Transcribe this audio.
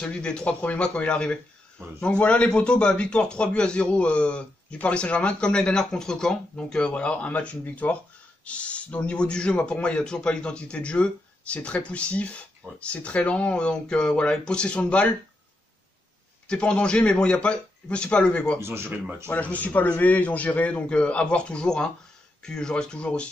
Celui des 3 premiers mois quand il est arrivé. Ouais. Donc voilà les potos, bah, victoire 3 buts à 0 du Paris Saint-Germain, comme l'année dernière contre Caen. Donc voilà, un match, une victoire. Dans le niveau du jeu, moi pour moi, il n'y a toujours pas l'identité de jeu. C'est très poussif, c'est très lent. Donc voilà, possession de balle. T'es pas en danger, mais bon, il y a pas. Je me suis pas levé, quoi. Ils ont géré le match. Voilà, je me suis pas levé, ils ont géré, donc à voir toujours. Hein. Puis je reste toujours aussi.